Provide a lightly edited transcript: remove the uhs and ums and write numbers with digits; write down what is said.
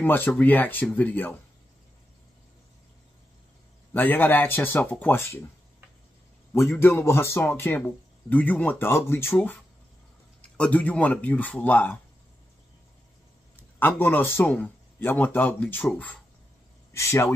Much a reaction video. Now you gotta ask yourself a question. When you dealing with Hassan Campbell, do you want the ugly truth or do you want a beautiful lie? I'm gonna assume y'all want the ugly truth. Shall we?